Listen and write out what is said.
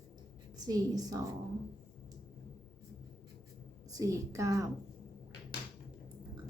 42 49